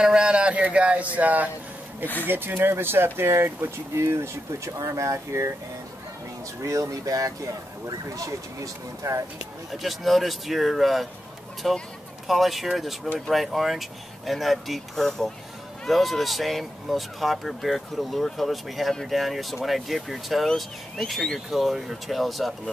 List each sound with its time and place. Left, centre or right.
0.0 s a sound: centre
1.1 s speech: right
6.6 s speech: right
9.7 s speech: centre